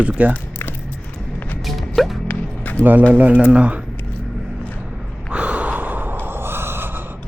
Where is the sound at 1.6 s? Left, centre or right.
Centre.